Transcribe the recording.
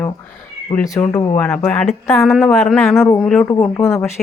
വിളിച്ചുകൊണ്ട് പോവാണ്. അപ്പോൾ അടുത്താണെന്ന് പറഞ്ഞാണ് റൂമിലോട്ട് കൊണ്ടുപോകുന്നത്. പക്ഷേ.